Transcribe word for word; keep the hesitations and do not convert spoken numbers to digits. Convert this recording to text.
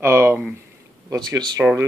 Um, let's get started.